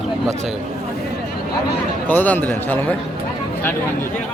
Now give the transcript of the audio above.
বাচ্চাকে কত দাম দিলেন সালাম ভাই?